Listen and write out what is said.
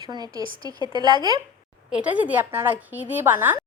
ভীষণই টেস্টি খেতে লাগে। এটা যদি আপনারা ঘি দিয়ে বানান।